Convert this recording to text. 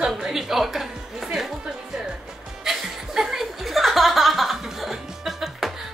かんない。何かわかんない。見せる、本当に見せるだけ。